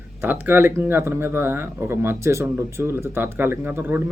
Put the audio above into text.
తాత్కాలికంగా అతని మీద ఒక మచ్చేసి ఉండొచ్చు, లేకపోతే తాత్కాలికంగా అతను రోడ్డు.